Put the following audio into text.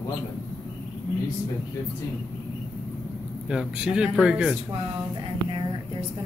11. It used to be 15. And Yeah, she did pretty then there was good. 12, and there's been.